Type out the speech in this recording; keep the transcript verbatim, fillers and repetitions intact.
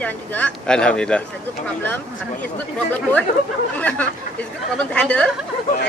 Jalan juga. Alhamdulillah. It's a good problem. Tapi it's good problem pun. It's good problem to handle.